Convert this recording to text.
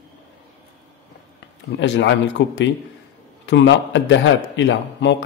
من أجل عمل copy، ثم الذهاب إلى موقع.